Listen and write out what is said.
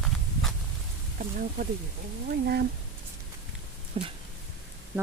กำลังพอดี โอ้ย งาม